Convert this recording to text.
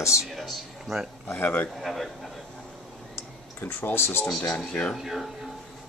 Right. I have a control system down here.